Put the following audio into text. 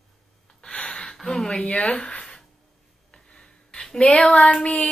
Amanhã. Meu amigo.